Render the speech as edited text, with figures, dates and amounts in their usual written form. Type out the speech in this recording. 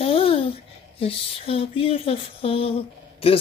Oh, it's so beautiful. This